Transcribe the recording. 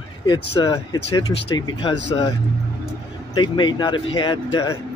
It's interesting because they may not have had